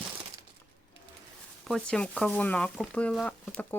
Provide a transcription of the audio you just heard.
Потім кавуна купила отакого.